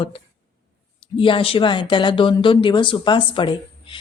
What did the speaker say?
याशिवाय त्याला 2-2 दिवस उपास पडे.